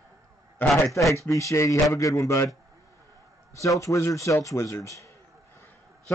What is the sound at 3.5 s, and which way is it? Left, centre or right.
A man's voice, left.